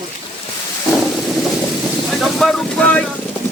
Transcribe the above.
100 रुपये.